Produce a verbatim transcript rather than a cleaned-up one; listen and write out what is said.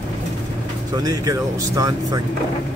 So I need to get a little stand thing.